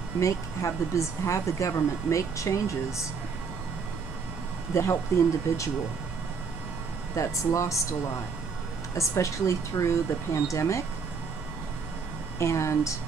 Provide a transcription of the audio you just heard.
Have the government make changes that help the individual that's lost a lot, especially through the pandemic and